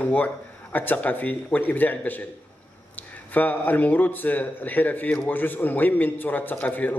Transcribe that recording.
التنوع الثقافي والإبداع البشري. فالموروث الحرفي هو جزء مهم من التراث الثقافي.